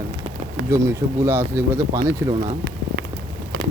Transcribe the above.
জমি সবগুলো আছে যেগুলোতে পানি ছিল না।